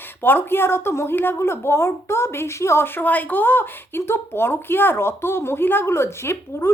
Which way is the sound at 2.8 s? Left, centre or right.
Left.